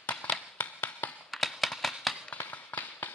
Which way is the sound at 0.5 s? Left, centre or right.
Left.